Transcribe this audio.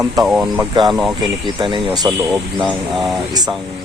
Taon, magkano ang kinikita ninyo sa loob ng isang